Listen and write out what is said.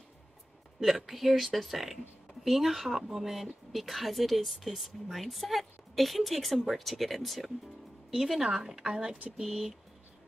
Look, here's the thing. Being a hot woman, because it is this mindset, it can take some work to get into. Even I like to be